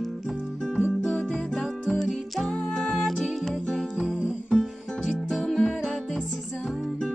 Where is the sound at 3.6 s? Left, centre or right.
Centre.